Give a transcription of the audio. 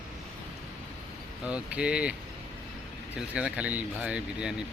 Okay, తెలుసు కదా ఖలీల్ భాయ్ బిర్యానీ.